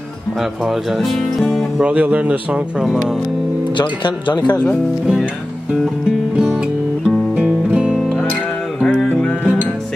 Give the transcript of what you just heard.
I apologize. Braulio learned this song from Johnny Cash, right? Yeah. I've heard.